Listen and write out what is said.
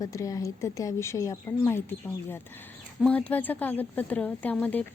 पत्रे आहेत, तर त्याविषयी आपण माहिती पाहूयात. महत्त्वाचं कागदपत्र त्यामध्ये.